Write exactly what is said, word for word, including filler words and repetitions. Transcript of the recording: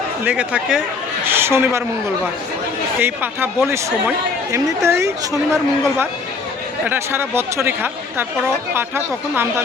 লেগে থাকে শনিবার মঙ্গলবার এই পাঠা বলির সময়। এমনিতেই শনিবার মঙ্গলবার এটা সারা বছরই খাট, তারপরও পাঠা তখন আমদানি।